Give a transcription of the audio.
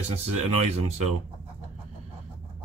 And says it annoys them, so.